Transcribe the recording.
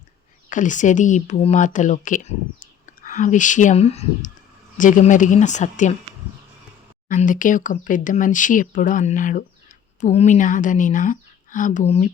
కలిసేది ఈ భూమాతలోకే. ఆ విషయం జగమెరిగిన సత్యం. అందుకే ఒక పెద్ద మనిషి ఎప్పుడో అన్నాడు, భూమి నాదనినా ఆ భూమి.